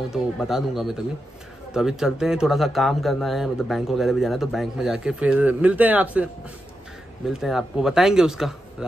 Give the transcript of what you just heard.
तो बता दूंगा मैं तभी। तो अभी चलते हैं, थोड़ा सा काम करना है, मतलब बैंक वगैरह भी जाना है, तो बैंक में जाके फिर मिलते हैं आपसे, मिलते हैं, आपको बताएंगे उसका।